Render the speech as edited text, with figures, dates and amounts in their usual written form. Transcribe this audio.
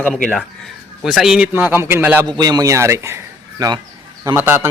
Kamukil ah. Kung sa init mga kamukil, malabo po yung mangyari, no? Na matatang